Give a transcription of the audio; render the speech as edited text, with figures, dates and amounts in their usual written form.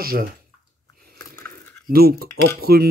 Donc en premier.